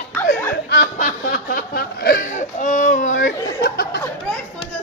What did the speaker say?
Oh my. Pray for the.